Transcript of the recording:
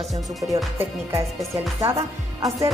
Superior Técnica Especializada a ser